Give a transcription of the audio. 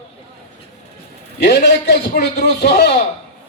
ಏನೇ ಕೆಲಸಗಳಿದ್ರು ಸಹ.